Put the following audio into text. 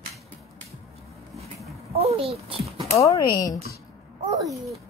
Orange. Orange. Orange.